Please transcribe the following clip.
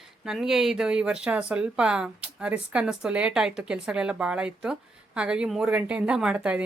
ನನಗೆ ಇದು ಈ ವರ್ಷ ಸ್ವಲ್ಪ ರಿಸ್ಕ್ ಅನ್ನಿಸ್ತು, ಲೇಟ್ ಆಯಿತು, ಕೆಲಸಗಳೆಲ್ಲ ಭಾಳ ಇತ್ತು. ಹಾಗಾಗಿ 3 ಗಂಟೆಯಿಂದ ಮಾಡ್ತಾಯಿದ್ದೀನಿ.